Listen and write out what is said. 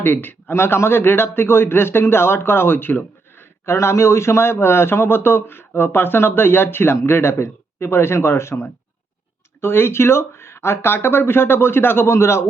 আমাকে grade up থেকে ওই ড্রেসটা কিন্তু অ্যাওয়ার্ড করা হয়েছিল, কারণ আমি ওই সময় সম্ভবত person of the year ছিলাম গ্রেড আপের প্রিপারেশন করার সময়। তো এই ছিল। আর কাট অফের বিষয়টা বলছি, দেখো বন্ধুরা।